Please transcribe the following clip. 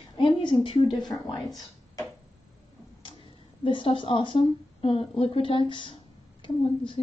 I am using two different whites. This stuff's awesome. Liquitex. Come on,